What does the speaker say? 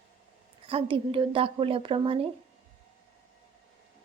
अगदी व्हिडिओ दाखवल्याप्रमाणे.